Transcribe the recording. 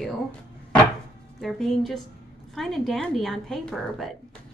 They're being just fine and dandy on paper, but